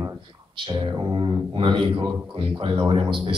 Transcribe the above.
C'è un amico con il quale lavoriamo spesso.